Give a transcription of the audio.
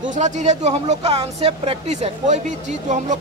दूसरा चीज़ है जो हम लोग का अनसेफ प्रैक्टिस है, कोई भी चीज़ जो हम लोग।